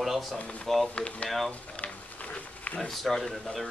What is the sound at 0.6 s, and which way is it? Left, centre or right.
Speech, centre.